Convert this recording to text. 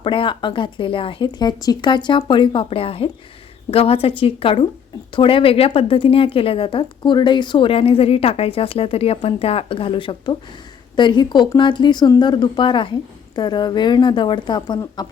पापड्या घातलेल्या आहेत. ह्या चिकाच्या पळी पापड्या आहेत. गव्हाचा चीक काढून थोड्या वेगळ्या पद्धतीने ह्या केल्या जातात. कुरडई सोऱ्याने जरी टाकायच्या असल्या तरी आपण त्या घालू शकतो. तर ही कोकणातली सुंदर दुपार आहे. तर वेळ न दवडता आपण.